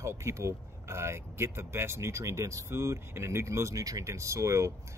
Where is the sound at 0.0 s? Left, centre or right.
Right.